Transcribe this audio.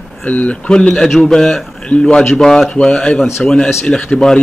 كل الأجوبة الواجبات، وأيضا سوينا أسئلة اختبارية.